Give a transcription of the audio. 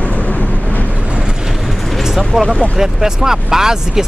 Estamos colocando concreto, parece que é uma base que eles